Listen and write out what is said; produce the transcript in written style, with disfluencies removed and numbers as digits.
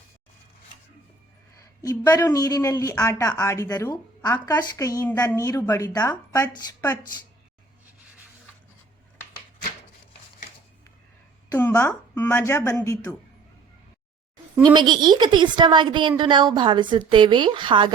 ಇಬ್ಬರು ನೀರಿನಲ್ಲಿ ಆಟ ಆಡಿದರು. ಆಕಾಶ್ ಕೈಯಿಂದ ನೀರು ಬಡಿದ. ಪಚ್ ಪಚ್. ತುಂಬ ಮಜಾ ಬಂದಿತು. ನಿಮಗೆ ಈ ಕತೆ ಇಷ್ಟವಾಗಿದೆ ಎಂದು ನಾವು ಭಾವಿಸುತ್ತೇವೆ.